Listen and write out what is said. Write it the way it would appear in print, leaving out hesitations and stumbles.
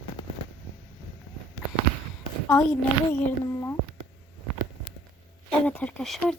Ay, nereye girdim lan? Evet arkadaşlar.